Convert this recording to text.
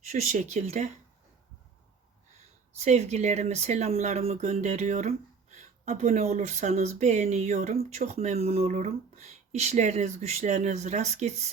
Şu şekilde sevgilerimi, selamlarımı gönderiyorum. Abone olursanız beğeniyorum. Çok memnun olurum. İşleriniz, güçleriniz rast gitsin.